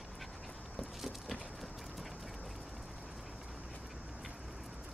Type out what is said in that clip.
(no speech)